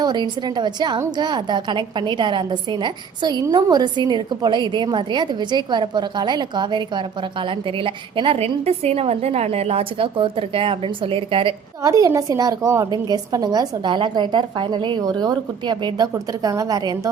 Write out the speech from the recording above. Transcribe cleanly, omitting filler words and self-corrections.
ஒரு இன்சிடென்ட்டை வச்சு அங்கே அதை கனெக்ட் பண்ணிட்டாரு அந்த சீனை. ஸோ இன்னும் ஒரு சீன் இருக்கு போல இதே மாதிரி. அது விஜய்க்கு வர போகிற காலம் இல்லை காவேரிக்கு வர போகிற காலான்னு தெரியல. ஏன்னா ரெண்டு சீனை வந்து நான் லாஜிக்காக கோர்த்துருக்கேன் அப்படின்னு சொல்லியிருக்காரு. ஸோ அது என்ன சீனாக இருக்கும் அப்படின்னு கெஸ் பண்ணுங்க. So dialogue writer finally ஒரே ஒரு குட்டி அப்டேட் தான் கொடுத்துருக்காங்க. வேற எந்த